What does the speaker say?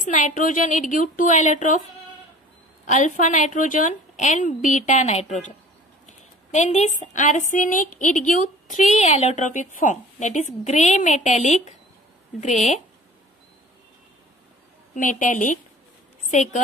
Nitrogen, it give two allotrope, alpha nitrogen and beta nitrogen. Then this arsenic, it give three allotropic form, that is grey metallic, second.